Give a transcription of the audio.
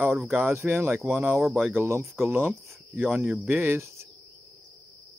Out of Gosvian, like 1 hour by galumph galumph. You're on your best.